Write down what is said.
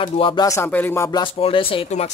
12 sampai 15 volt DC itu maksimal.